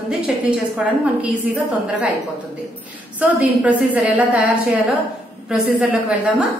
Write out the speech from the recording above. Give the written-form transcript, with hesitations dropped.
చట్నీ చేసుకోవడానికి మనకి ఈజీగా తొందరగా అయిపోతుంది. సో దీని ప్రొసీజర్ ఎలా తయారు చేయాలో ప్రొసీజర్ లోకి వెళ్దామా?